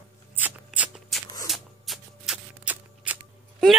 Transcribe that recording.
No!